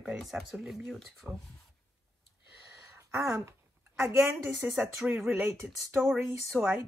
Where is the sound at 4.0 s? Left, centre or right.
Right.